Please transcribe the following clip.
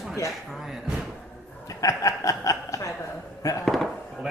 Yeah. Try it. Try both. Well,